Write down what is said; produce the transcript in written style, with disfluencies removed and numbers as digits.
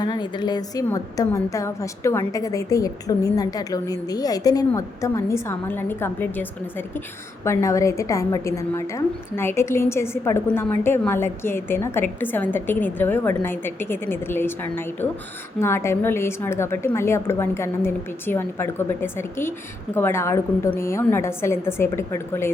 నిద్రలేసి మొత్తం అంతా ఫస్ట్ వంటగది అయితే ఎట్లున్నిందంటే అట్లా ఉన్నింది. అయితే నేను మొత్తం అన్ని సామాన్లు అన్నీ కంప్లీట్ చేసుకునేసరికి 1 అవర్ అయితే టైం పట్టిందనమాట. నైటే క్లీన్ చేసి పడుకుందామంటే మా లక్కీ అయితేనా కరెక్ట్ 7:30కి నిద్రపోయి వాడు 9:30కి అయితే నిద్ర లేచినాడు నైటు. ఇంకా ఆ టైంలో లేచినాడు కాబట్టి మళ్ళీ అప్పుడు వానికి అన్నం తినిపించి వాడిని పడుకోబెట్టేసరికి ఇంకా వాడు ఆడుకుంటూనే ఉన్నాడు, అస్సలు ఎంతసేపటికి పడుకోలేదు.